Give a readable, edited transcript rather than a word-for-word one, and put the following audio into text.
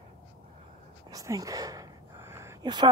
Just think. You're